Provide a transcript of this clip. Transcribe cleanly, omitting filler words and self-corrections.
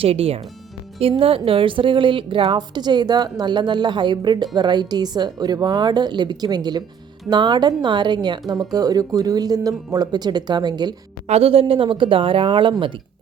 ചെടിയാണ്. ഇന്ന് നഴ്സറികളിൽ ഗ്രാഫ്റ്റ് ചെയ്ത നല്ല നല്ല ഹൈബ്രിഡ് വെറൈറ്റീസ് ഒരുപാട് ലഭിക്കുമെങ്കിലും നാടൻ നാരങ്ങ നമുക്ക് ഒരു കുരുവിൽ നിന്നും മുളപ്പിച്ചെടുക്കാമെങ്കിൽ അതുതന്നെ നമുക്ക് ധാരാളം മതി.